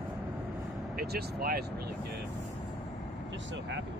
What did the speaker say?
It just flies really good. Just so happy.